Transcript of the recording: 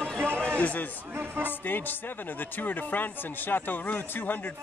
This is stage 7 of the Tour de France in Châteauroux, 200.